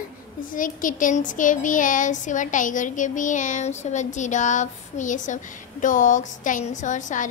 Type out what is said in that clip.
जैसे किटन्स के भी है, उसके बाद टाइगर के भी हैं, उसके बाद जिराफ, ये सब डॉग्स, डायनासोर सारे।